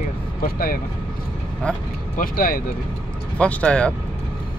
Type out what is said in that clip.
First आया ना? हाँ? फर्स्ट आए इधर। फर्स्ट आए आप?